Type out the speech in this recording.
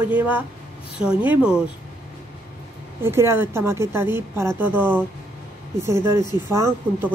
Lleva Soñemos. He creado esta maqueta DIP para todos mis seguidores y fans, junto con